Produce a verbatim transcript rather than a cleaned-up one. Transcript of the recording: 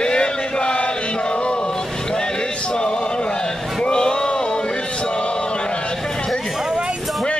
Everybody knows that it's all right. Oh, it's all right. Take it. All right.